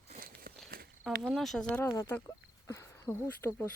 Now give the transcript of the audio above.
А вона ще, зараза, так густо.